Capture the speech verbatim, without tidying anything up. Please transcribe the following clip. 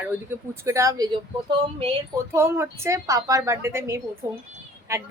আর ওইদিকে পুচকেটা, এই যে প্রথম মেয়ের প্রথম হচ্ছে পাপার বার্থডেতে মেয়ে প্রথম।